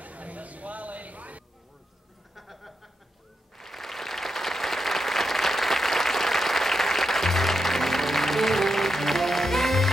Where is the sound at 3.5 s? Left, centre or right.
Centre.